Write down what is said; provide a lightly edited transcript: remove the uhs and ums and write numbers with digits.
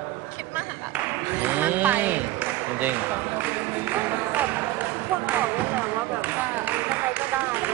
คิดมากอะ มากไป จริง แบบทุกคนบอกเลยแหละว่าแบบว่ายังไงก็ได้